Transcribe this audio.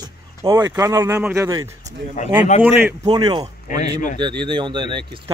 Ovaj kanal nema gde da ide. On puni ovo. On je imao gde da ide i onda je neki.